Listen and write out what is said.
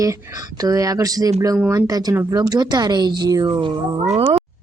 તો હવે આગળ સુધી બ્લોગમાં વનતા બ્લોગ જોતા રહેજો.